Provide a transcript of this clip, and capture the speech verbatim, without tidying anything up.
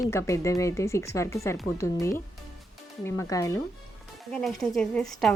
ఇంకా పెద్దవి అయితే సిక్స్ వరకు సరిపోతుంది నిమ్మకాయలు. ఇంకా నెక్స్ట్ వచ్చేసి స్టవ్.